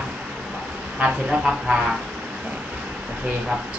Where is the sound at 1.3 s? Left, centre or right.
Centre.